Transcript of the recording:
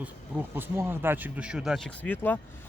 Рух по смугах, датчик дощу, датчик світла.